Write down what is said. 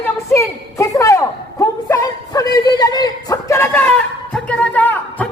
정신 계승하여 공산 사회주의자를 척결하자! 척결하자!